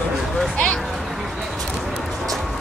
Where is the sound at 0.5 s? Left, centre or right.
Left.